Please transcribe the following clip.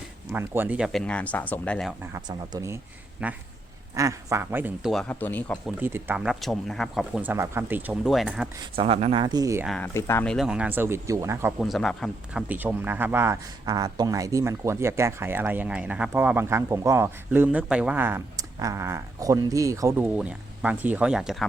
มันควรที่จะเป็นงานสะสมได้แล้วนะครับสำหรับตัวนี้นะ อ่ะฝากไว้หนึ่งตัวครับตัวนี้ขอบคุณที่ติดตามรับชมนะครับ ขอบคุณสำหรับคำติชมด้วยนะครับสำหรับน้าๆที่ติดตามในเรื่องของงาน service อยู่นะขอบคุณสำหรับคำติชมนะครับว่าตรงไหนที่มันควรที่จะแก้ไขอะไรยังไงนะครับ เพราะว่าบางครั้งผมก็ลืมนึกไปว่า คนที่เขาดูเนี่ยบางทีเขาอยากจะทำ